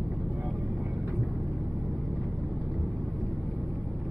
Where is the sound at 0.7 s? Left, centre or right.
Right.